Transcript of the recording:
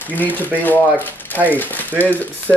You need to be like, hey, there's